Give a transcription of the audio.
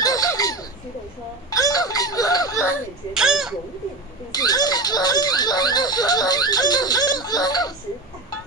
自主驱动车，也觉得有点不对劲，开始打。